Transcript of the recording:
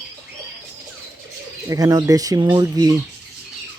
এখানেও দেশি মুরগি।